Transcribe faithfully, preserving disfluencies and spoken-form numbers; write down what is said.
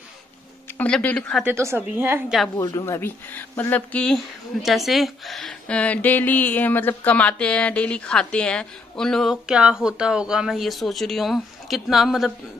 मतलब डेली खाते तो सभी हैं, क्या बोल रही हूँ मैं अभी, मतलब कि जैसे डेली मतलब कमाते हैं, डेली खाते हैं, उन लोगों को क्या होता होगा, मैं ये सोच रही हूँ। कितना मतलब।